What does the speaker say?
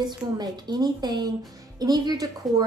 This will make anything, any of your decor.